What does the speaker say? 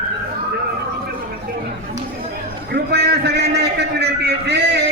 कृपया सगळ्यांना एकच विनंती आहे, जे.